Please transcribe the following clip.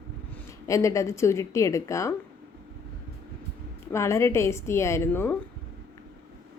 എന്നിട്ടത് ചുരുട്ടിയെടുക്കാം. വളരെ ടേസ്റ്റിയായിരുന്നു.